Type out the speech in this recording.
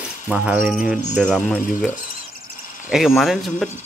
Mahal ini udah lama juga. Kemarin sempet.